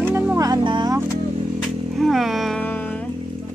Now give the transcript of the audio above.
Tingnan mo nga, anak.